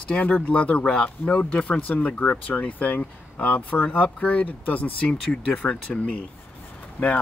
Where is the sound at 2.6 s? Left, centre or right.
Left.